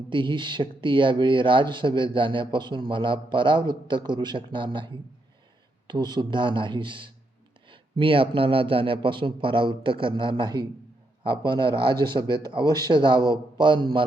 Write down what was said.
कोणतीही शक्ती यावेळी राजसभेत जाण्यापासून मला परावृत्त करू शकणार नाही. तू सुद्धा नाहीस. मी आपणाला जाण्यापासून परावृत्त करणार नाही. आपण राजसभेत अवश्य जावं, पण.